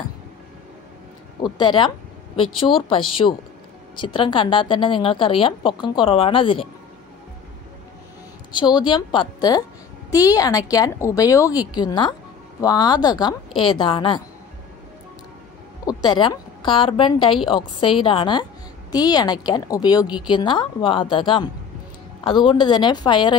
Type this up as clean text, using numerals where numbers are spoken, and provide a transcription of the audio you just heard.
ഉത്തരം വെച്ചൂർ പശു. ചിത്രം കണ്ടാൽ തന്നെ നിങ്ങൾക്കറിയാം, പൊക്കം കുറവാണ് അതിന്. ചോദ്യം 10. തീ അണയ്ക്കാൻ ഉപയോഗിക്കുന്ന വാതകം ഏതാണ്? ഉത്തരം കാർബൺ ഡൈ ഓക്സൈഡാണ് തീ അണയ്ക്കാൻ ഉപയോഗിക്കുന്ന വാതകം. അതുകൊണ്ട് തന്നെ ഫയർ